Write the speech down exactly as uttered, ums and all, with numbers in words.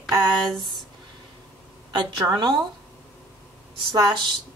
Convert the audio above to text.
As a journal slash.